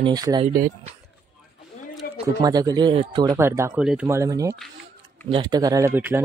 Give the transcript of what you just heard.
आणि स्लाईड आहेत. खूप मजा केली. थोडंफार दाखवले तुम्हाला म्हणे, जास्त करायला भेटलं.